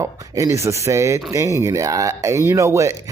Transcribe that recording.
And it's a sad thing. And you know what?